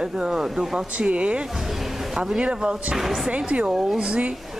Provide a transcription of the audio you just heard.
Do Vautier, Avenida Vautier 111.